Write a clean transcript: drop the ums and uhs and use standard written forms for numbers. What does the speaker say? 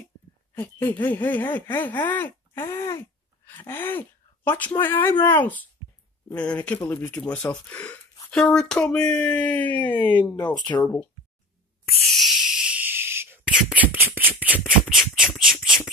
Hey, hey, hey, hey, hey, hey, hey, hey, hey, watch my eyebrows. Man, I can't believe I did myself. Here it coming! That was terrible.